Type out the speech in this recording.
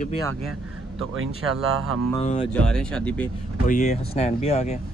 भी आ गए हैं, तो इंशाल्लाह हम जा रहे हैं शादी पे। और ये हसनैन भी आ गए।